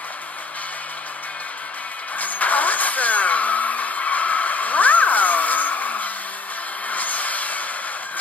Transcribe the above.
Awesome. Wow.